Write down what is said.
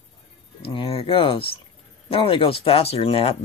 There it goes. Normally it goes faster than that.